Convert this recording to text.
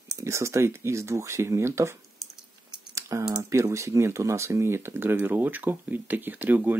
И состоит из двух сегментов. Первый сегмент у нас имеет гравировочку в виде таких треугольников.